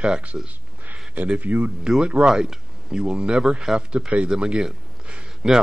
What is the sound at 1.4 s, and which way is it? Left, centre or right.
Speech, right.